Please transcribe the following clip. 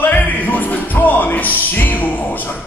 Lady who's withdrawn, it's she who owes her.